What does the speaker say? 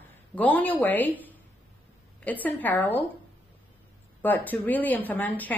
Go on your way. It's in parallel. But to really implement change.